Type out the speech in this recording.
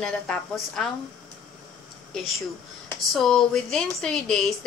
Natatapos ang issue. So, within 3 days,